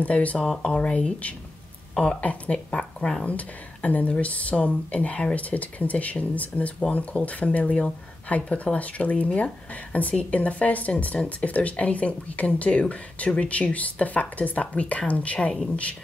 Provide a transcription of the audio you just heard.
Those are our age, our ethnic background, and then there is some inherited conditions, and there's one called familial hypercholesterolaemia. And see, in the first instance, if there's anything we can do to reduce the factors that we can change.